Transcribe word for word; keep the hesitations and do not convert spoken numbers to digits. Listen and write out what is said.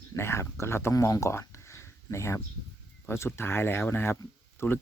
นะครับ ก็เราต้องมองก่อน นะครับ เพราะสุดท้ายแล้วนะครับ ธุร